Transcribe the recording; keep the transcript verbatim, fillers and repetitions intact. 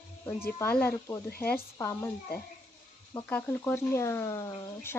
ಒಂಜಿ ಪಾರ್ಲರ್ ಪೋದು hair spa ಮಂತೆ. ಬೊಕ್ಕ ಅಕುಲು ಕೊರ್ನ್ಯ.